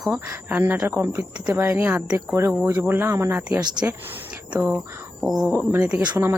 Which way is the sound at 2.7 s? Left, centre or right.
Right.